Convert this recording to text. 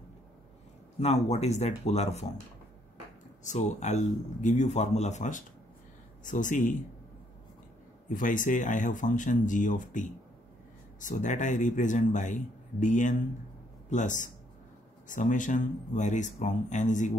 Now what is that polar form? So I'll give you formula first. So see, if I say I have function g of t, so that I represent by dn plus summation varies from n is equal